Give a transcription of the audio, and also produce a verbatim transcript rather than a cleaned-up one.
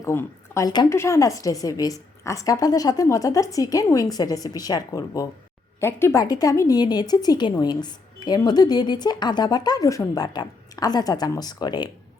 Welcome to Shahana's Recipes. আজকে আপনাদের সাথে মজাদার চিকেন উইংসের রেসিপি শেয়ার করব। একটি বাটিতে আমি নিয়ে নিয়েছি চিকেন উইংস। এর মধ্যে দিয়ে দিচ্ছি আদা বাটা, রসুন বাটা আধা চা চামচ করে।